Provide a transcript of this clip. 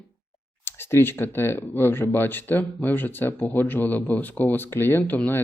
Стрічка, те ви вже бачите, ми вже це погоджували обов'язково з клієнтом на